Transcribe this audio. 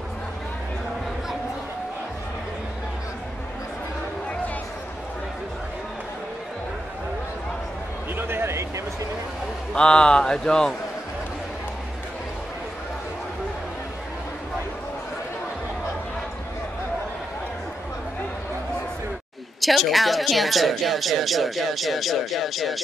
You know they had an ATM machine in here? Ah, I don't. Choke out cancer.